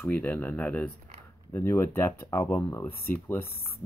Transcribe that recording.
Sweden, and that is the new Adept album with Ceapless.